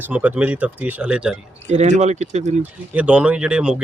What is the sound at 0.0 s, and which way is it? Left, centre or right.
Speech, centre.